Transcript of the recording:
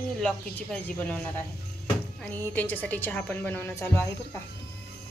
लौकीची भाजी बनवणार आहे आणि त्यांच्यासाठी चहा पण बनवणं चालू आहे बरं का.